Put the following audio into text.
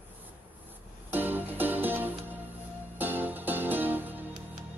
(no speech)